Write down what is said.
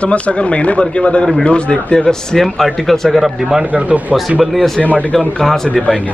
Customers अगर महीने भर के बाद अगर वीडियोस देखते हैं, अगर सेम आर्टिकल्स अगर आप डिमांड करते हो, पॉसिबल नहीं है सेम आर्टिकल हम कहाँ से दे पाएंगे।